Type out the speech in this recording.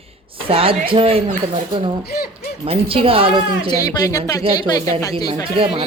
సాధ్యమైనంత వరకును మంచిగా ఆలోచించడానికి, మంచిగా చూడడానికి, మంచిగా.